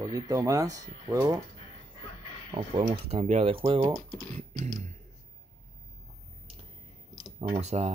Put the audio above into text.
Poquito más el juego. Podemos cambiar de juego. Vamos a